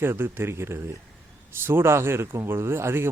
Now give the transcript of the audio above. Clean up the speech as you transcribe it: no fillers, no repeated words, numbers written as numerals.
அது தெரிகிறது. சூடாக இருக்கும் பொழுது அதிக.